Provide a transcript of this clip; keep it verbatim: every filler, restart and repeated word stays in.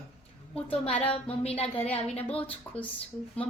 હું તો મારા મમ્મીના ઘરે આવીને બહુ જ ખુશ છું.